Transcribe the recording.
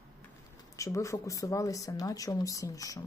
Щоб ви фокусувалися на чомусь іншому.